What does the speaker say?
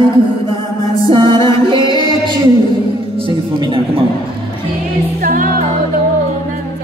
나만 사랑했죠. Sing it for me now, come on. 있어도.